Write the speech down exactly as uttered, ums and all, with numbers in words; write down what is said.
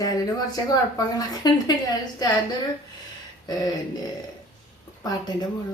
സ്റ്റാൻഡിന് കുറച്ച് കുഴപ്പങ്ങളൊക്കെ ഉണ്ട്. ഞാൻ സ്റ്റാൻഡൊരു പിന്നെ പാട്ടിന്റെ മുകളിൽ.